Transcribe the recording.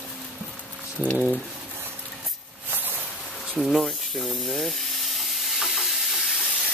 So some nitrogen in there.